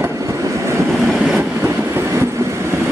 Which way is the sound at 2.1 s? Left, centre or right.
Right.